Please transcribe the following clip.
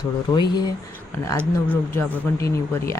થોડો રોઈએ અને આજનો બ્લોગ જો આપણે કન્ટિન્યુ કરીએ.